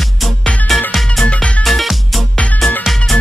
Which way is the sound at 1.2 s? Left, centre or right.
Left.